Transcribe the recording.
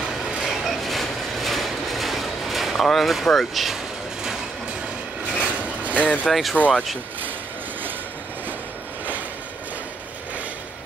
On approach. And thanks for watching.